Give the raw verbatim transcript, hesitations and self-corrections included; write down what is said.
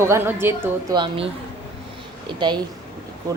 ভোগানো যেত, তো আমি এটাই।